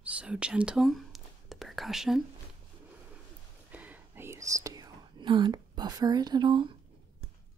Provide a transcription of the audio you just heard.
So gentle, the percussion. I used to not buffer it at all.